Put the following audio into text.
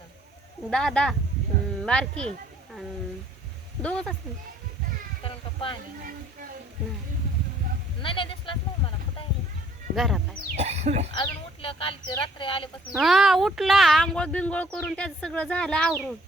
दादा, बारकी आणि दोघंच असतील. कारण का पाणी नाही. नाही, दिसलाच नाही मला. कुठं आहे? घरात आहे. अजून उठल्या काल ते रात्री आल्यापासून. हा, उठला, आंघोळ बिंघोळ करून त्याचं सगळं झालं आवरून.